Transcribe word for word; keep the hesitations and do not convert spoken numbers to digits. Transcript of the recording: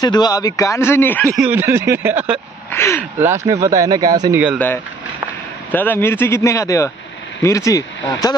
से धुआं अभी कान से निकली उधर से। लास्ट में पता है ना कहाँ से निकलता है। चाचा मिर्ची कितने खाते हो? मिर्ची चाचा।